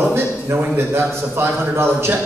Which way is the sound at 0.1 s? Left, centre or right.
Right.